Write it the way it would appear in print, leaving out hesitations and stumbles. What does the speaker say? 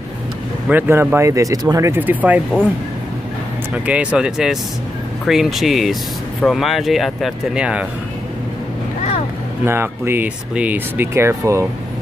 We're not gonna buy this. It's 155. Oh. Okay, so this is cream cheese. Fromage à tartiner. Oh. Nah, please, please, be careful.